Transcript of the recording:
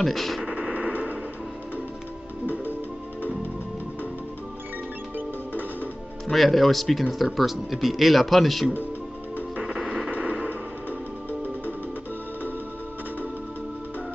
Punish. Oh yeah, they always speak in the third person. It'd be Ayla punish you.